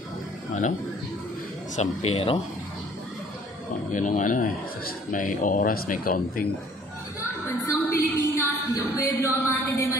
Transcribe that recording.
Ano? Sampero. Oh, yun ang ano eh. May oras, may counting. Bansang Pilipinas bilang Pueblo Amante de.